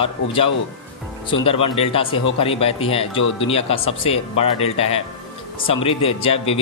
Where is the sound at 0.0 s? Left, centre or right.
Centre.